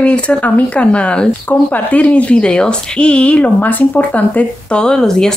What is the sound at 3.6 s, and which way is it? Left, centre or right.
Speech, left.